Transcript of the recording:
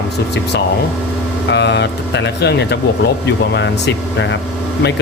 ำสุด 12แต่ละเครื่องเนี่ยจะบวกลบอยู่ประมาณ 10 นะครับไม่เกิน